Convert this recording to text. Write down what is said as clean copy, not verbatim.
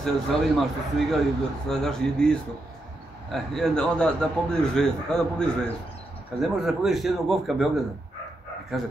Se sa ovima što su igrali sadašnji Jedinstvo. I onda da pobediš Zvezdu. Kada pobediš Zvezdu? Kad ne možeš da pobediš jednog Ofka Beograda. I kaže,